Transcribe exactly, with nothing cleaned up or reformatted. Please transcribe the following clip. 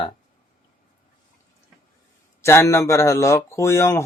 চার নম্বর হলো খুয়ং।